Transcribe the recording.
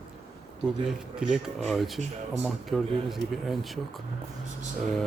Bu bir dilek ağacı ama gördüğünüz gibi en çok